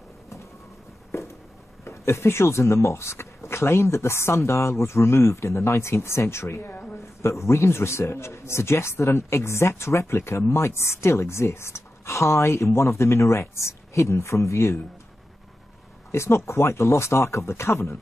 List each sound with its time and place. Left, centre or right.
1.9 s speech: left
6.7 s a sound: left
7.0 s speech: left
16.1 s speech: left